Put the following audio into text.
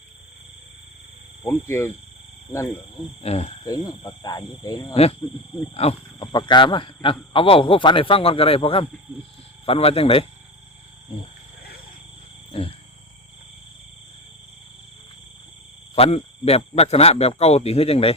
ผมเจอนั่น เออ ใส่เนาะปากกาอยู่ใส่เนาะ เอาปากกามา เอาเว้าความฝันให้ฟังก่อนก็ได้พ่อคำ ฝันว่าจังได เออ ฝันแบบลักษณะแบบเก่าติ คือจังได